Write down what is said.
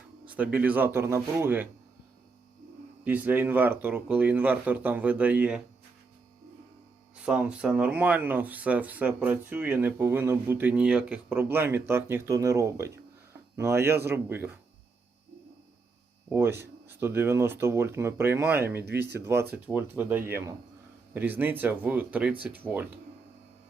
Стабілізатор напруги після інвертору, коли інвертор там видає сам, все нормально, все працює, не повинно бути ніяких проблем, і так ніхто не робить. Ну, а я зробив. Ось 190 вольт ми приймаємо і 220 вольт видаємо. Різниця в 30 вольт.